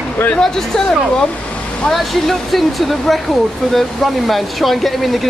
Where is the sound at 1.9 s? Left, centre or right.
Centre.